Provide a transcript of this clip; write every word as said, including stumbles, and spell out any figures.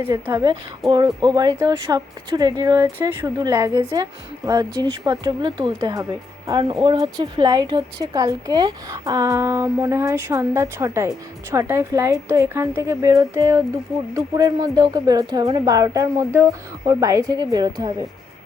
যেতে হবে। ওর ও বাড়িতেও সব কিছু রেডি রয়েছে, শুধু লাগেজে জিনিসপত্রগুলো তুলতে হবে। কারণ ওর হচ্ছে ফ্লাইট হচ্ছে কালকে মনে হয় সন্ধ্যা ছটায় ছটায় ফ্লাইট। তো এখান থেকে বেরোতে দুপুর দুপুরের মধ্যে ওকে বেরোতে হবে, মানে বারোটার মধ্যেও ওর বাড়ি থেকে বেরোতে হবে।